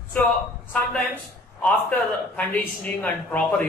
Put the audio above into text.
So sometimes after conditioning and proper